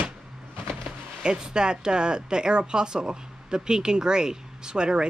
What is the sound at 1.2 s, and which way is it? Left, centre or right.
Speech, right.